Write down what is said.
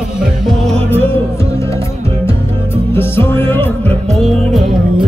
Hombre mono, yo soy el hombre mono.